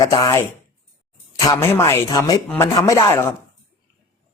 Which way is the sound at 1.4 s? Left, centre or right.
Centre.